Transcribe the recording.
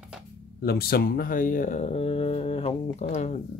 Lùm xùm, nó hơi không có.